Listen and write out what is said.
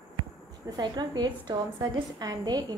The cyclone creates storm surges and they